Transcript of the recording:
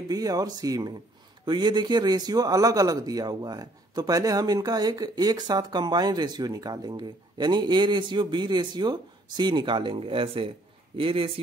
B और सी में। तो ये देखिए रेशियो अलग अलग दिया हुआ है, तो पहले हम इनका एक साथ कंबाइंड रेशियो निकालेंगे, यानी A ratio B ratio C निकालेंगे। ऐसे ए रेशियो।